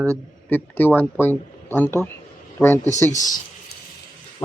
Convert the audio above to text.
51 point, ano to? 26.